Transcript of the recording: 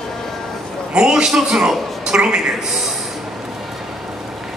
もう一つのプロミネンス。